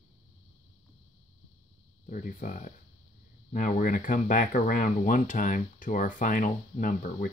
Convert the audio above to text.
35. Now we're going to come back around one time to our final number, which